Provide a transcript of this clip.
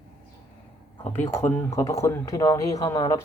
ขอบพระคุณพี่น้องที่เข้ามารับ